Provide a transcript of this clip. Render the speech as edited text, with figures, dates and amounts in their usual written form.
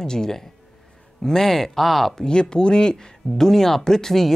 जी रहे हैं। मैं, आप, ये पूरी दुनिया, पृथ्वी, ये।